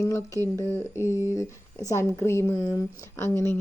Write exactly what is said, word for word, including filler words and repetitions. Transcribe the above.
കാര്യങ്ങളൊക്കെ ഉണ്ട്, ഈ സൺ ക്രീം അങ്ങനെ.